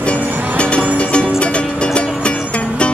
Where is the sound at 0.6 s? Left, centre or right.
Left.